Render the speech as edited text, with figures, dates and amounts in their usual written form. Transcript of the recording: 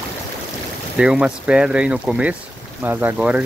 Deu umas pedras aí no começo, mas agora